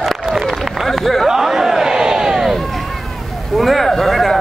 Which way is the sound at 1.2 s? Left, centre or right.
Centre.